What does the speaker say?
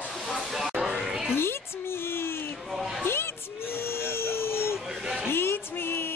Eat me! Eat me! Eat me!